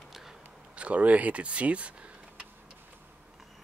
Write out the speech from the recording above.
It's got rear heated seats.